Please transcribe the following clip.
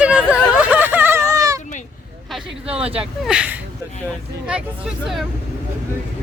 Durmayın. Her şey güzel olacak. Herkesi çok seviyorum.